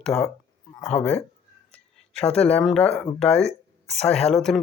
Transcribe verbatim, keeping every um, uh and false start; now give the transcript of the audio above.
হবে। সাথে lambda die সাইহ্যালোথিন।